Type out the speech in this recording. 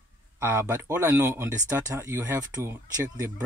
But all I know on the starter, you have to check the